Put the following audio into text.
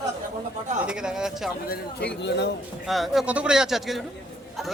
এদিকে দেখা যাচ্ছে আমাদের। হ্যাঁ, কত করে যাচ্ছে আজকে জেঠু?